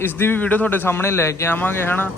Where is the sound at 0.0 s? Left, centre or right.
Centre.